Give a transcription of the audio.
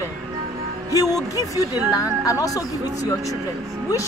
He will give you the land and also give it to your children, which